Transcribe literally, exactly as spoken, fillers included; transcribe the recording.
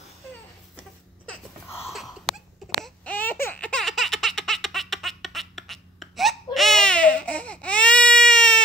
What happened?